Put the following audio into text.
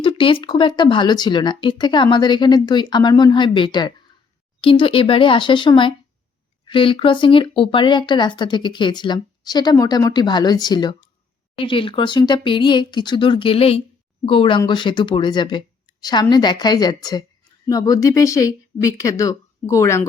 কিন্তু টেস্ট খুব একটা ভালো ছিল না। এর থেকে আমাদের এখানে দই আমার মনে হয় বেটার। কিন্তু এবারে আসার সময় রেল ক্রসিংয়ের ওপারের একটা রাস্তা থেকে খেয়েছিলাম, সেটা মোটামুটি ভালোই ছিল। এই রেল ক্রসিংটা পেরিয়ে কিছু দূর গেলেই গৌরাঙ্গ সেতু পড়ে যাবে, সামনে দেখাই যাচ্ছে। নবদ্বীপ এসেই বিখ্যাত গৌরাঙ্গ।